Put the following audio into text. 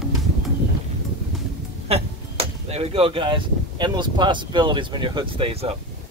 There we go, guys. Endless possibilities when your hood stays up.